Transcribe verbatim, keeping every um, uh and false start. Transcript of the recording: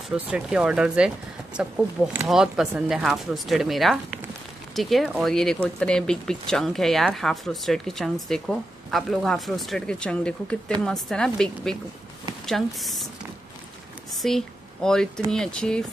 Roasted के orders है, सबको बहुत पसंद है हाफ रोस्टेड मेरा, ठीक है। और ये देखो इतने big big chunk है यार, हाफ रोस्टेड के चंक्स देखो आप लोग, हाफ रोस्टेड के चंक देखो कितने मस्त है ना, big big chunks सी। और इतनी अच्छी।